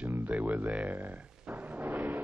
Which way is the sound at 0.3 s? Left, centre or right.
Right.